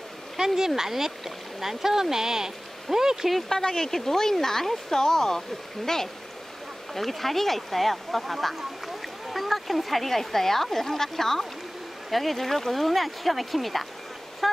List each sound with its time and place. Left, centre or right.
0.6 s speech: centre
3.3 s speech: centre
6.9 s speech: centre